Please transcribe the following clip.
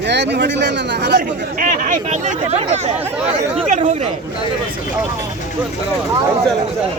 ನೀವು ಹೊಡಿಲ್ಲ. ಹೋಗ್ರಿ.